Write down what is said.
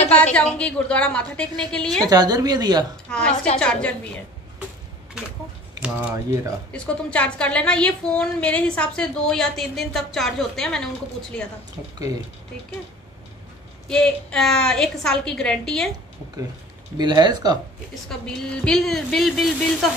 बाद जाऊंगी गुरुद्वारा माथा टेकने के लिए। इसका चार्जर भी है दिया? हाँ, इसका चार्जर भी है, देखो। हाँ ये रहा। इसको तुम चार्ज कर लेना। ये फोन मेरे हिसाब से 2 या 3 दिन तक चार्ज होते हैं, मैंने उनको पूछ लिया था। ओके ठीक है। ये 1 साल की गारंटी है। ओके, बिल है इसका? इसका बिल तो।